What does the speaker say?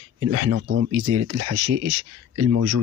إنه إحنا نقوم بإزالة الحشائش الموجودة.